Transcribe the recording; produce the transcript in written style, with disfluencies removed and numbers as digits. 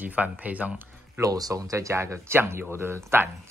饭配上肉松，再加一个酱油的蛋。